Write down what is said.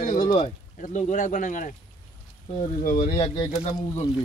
এটা লোক ধরে একবার না গানে। আরে বাবা রে, এক এটার নাম ওজন।